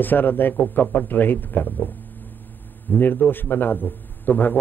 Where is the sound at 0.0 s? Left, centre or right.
Left.